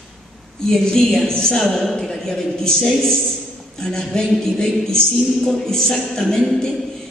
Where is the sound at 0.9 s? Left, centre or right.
Centre.